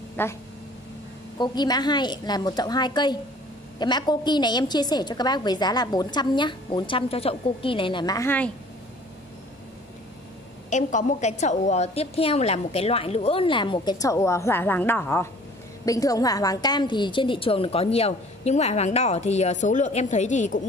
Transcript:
Đây, Koki mã 2 là một chậu 2 cây. Cái mã Koki này em chia sẻ cho các bác với giá là 400 nhá. 400 cho chậu Koki này là mã 2. Em có một cái chậu tiếp theo là một cái loại nữa là một cái chậu hỏa hoàng đỏ. Bình thường hỏa hoàng cam thì trên thị trường có nhiều, nhưng hỏa hoàng đỏ thì số lượng em thấy thì cũng